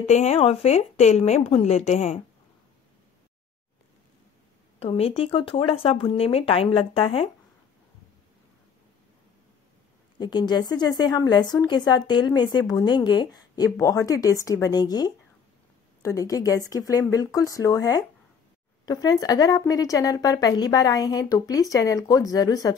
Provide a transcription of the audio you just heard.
लेते हैं और फिर तेल में भून लेते हैं। तो मेथी को थोड़ा सा भुनने में टाइम लगता है, लेकिन जैसे जैसे हम लहसुन के साथ तेल में इसे भूनेंगे ये बहुत ही टेस्टी बनेगी। तो देखिए गैस की फ्लेम बिल्कुल स्लो है। तो फ्रेंड्स, अगर आप मेरे चैनल पर पहली बार आए हैं तो प्लीज़ चैनल को ज़रूर